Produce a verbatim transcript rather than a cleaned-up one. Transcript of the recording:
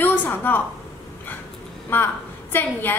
没有想到，妈，在你眼。